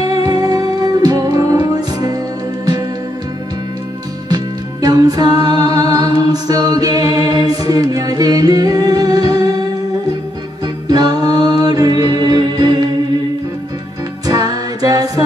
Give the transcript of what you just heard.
모습 영상 속에 스며드는 너를 찾아서.